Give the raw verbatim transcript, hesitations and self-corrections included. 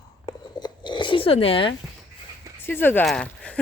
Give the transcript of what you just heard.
취소네. 취소가.